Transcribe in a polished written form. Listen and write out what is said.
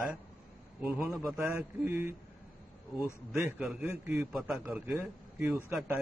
उन्होंने बताया कि उस देख करके कि पता करके कि उसका।